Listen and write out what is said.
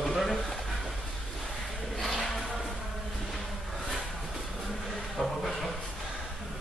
Contrario? Está por tres, ¿no?